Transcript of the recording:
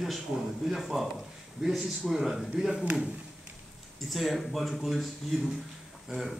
Школи, біля ФАПа, біля сільської ради, біля клубу. І це я бачу, колись їду.